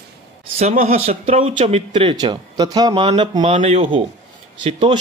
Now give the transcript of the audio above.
समः शत्रौ च मित्रे च तथा मानपमानयोः।